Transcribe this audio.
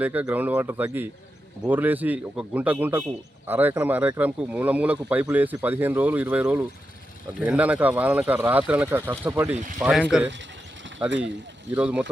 లేక ground water తగ్గి బోర్లేసి ఒక గుంట గుంటకు అర ఎకరం అర ఎకరంకు మూల మూలకు పైపులు వేసి 15 రోజులు 20 రోజులు ఎండనక వాననక రాత్రనక కష్టపడి పారిస్తే అది ఈరోజు మొత్తం.